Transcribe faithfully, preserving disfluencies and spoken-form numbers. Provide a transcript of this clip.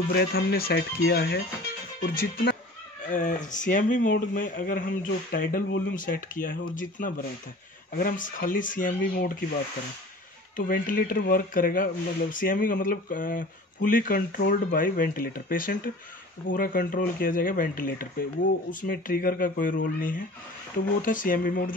Breath हमने set किया है और जितना C M we mode में अगर हम जो tidal volume set किया है और जितना ब्रेथ है, अगर हम खाली C M we mode की बात करें तो वेंटिलेटर वर्क करेगा, मतलब C M V का मतलब fully controlled by ventilator, patient पूरा कंट्रोल किया जाएगा वेंटिलेटर पे, वो उसमें ट्रिगर का कोई रोल नहीं है। तो वो था C M we mode.